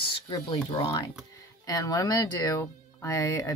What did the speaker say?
Scribbly drawing. And what I'm going to do, I